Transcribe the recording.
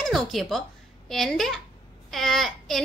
നോക്കിയപ്പോൾ എന്റെ